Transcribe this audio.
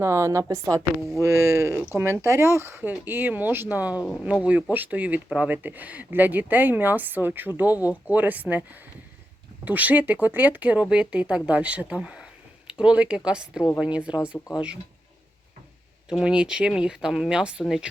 Написати в коментарях, і можна Новою поштою відправити. Для дітей м'ясо чудово, корисне, тушити, котлетки робити і так далі. Там. Кролики кастровані, зразу кажу. Тому нічим їх там м'ясо не.